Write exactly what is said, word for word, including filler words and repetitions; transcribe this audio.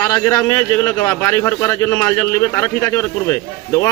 পাড়া গ্রামে যেগুলো বাড়ি ঘর করার জন্য মালজাল নেবে, তারা ঠিক আছে, ওরা করবে।